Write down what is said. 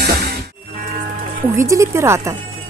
Увидели пирата?